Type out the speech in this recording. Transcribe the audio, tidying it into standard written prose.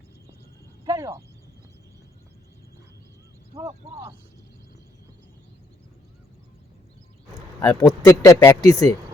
আর প্রত্যেকটা প্র্যাকটিসে।